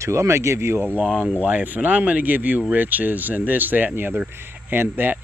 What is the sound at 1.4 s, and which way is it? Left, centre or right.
Speech, right.